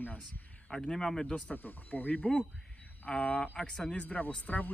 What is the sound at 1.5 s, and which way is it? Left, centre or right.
Speech, left.